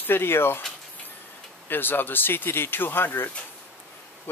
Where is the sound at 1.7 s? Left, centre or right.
Left.